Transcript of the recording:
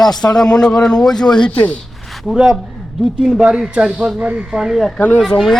রাস্তাটা মনে করেন ওই যে ওহিতে পুরা 2-3 বাড়ির 4-5 বাড়ির পানি একখানে জমে।